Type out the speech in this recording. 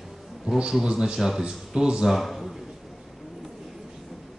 Прошу визначатись, хто за.